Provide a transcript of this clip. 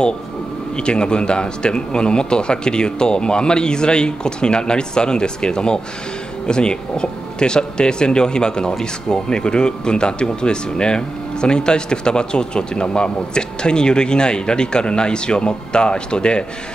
意見が分断して、もっとはっきり言うと、もうあんまり言いづらいことになりつつあるんですけれども、要するに低線量被曝のリスクをめぐる分断ということですよね。それに対して双葉町長というのは、もう絶対に揺るぎないラディカルな意思を持った人で。